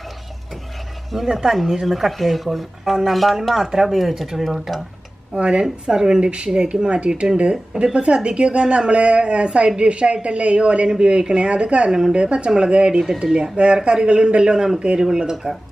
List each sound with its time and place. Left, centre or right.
1.1 s speech: centre
5.3 s speech: right